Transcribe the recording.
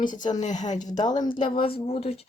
Місяця не геть вдалим для вас будуть.